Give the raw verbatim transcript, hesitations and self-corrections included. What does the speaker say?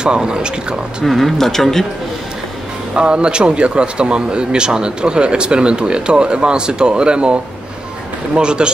Trwa ona już kilka lat. Mhm. Naciągi? A naciągi akurat to mam mieszane. Trochę eksperymentuję. To Evansy, to Remo. Może też.